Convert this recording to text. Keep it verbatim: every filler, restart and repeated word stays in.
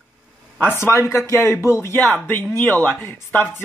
А с вами, как я и был я, Данила. Ставьте